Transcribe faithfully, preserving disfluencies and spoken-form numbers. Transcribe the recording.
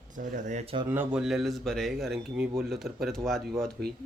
जाऊ दे आता, याच्यावर न बोललेलंच बरं आहे, कारण की मी बोललो तर परत वादविवाद होईल.